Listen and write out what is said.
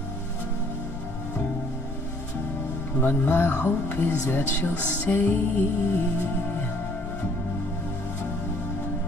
But my hope is that you'll stay.